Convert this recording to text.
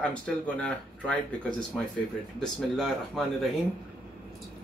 I'm still gonna try it because it's my favorite. Bismillah ar-Rahman ar-Rahim.